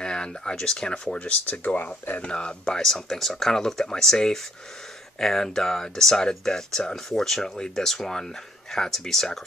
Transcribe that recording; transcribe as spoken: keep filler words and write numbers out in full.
And I just can't afford just to go out and uh, buy something. So I kind of looked at my safe and uh, decided that uh, unfortunately this one had to be sacrificed.